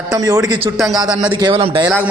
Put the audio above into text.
చట్టం ఎవడికి చుట్టం కాదన్నది కేవలం డైలాగ్.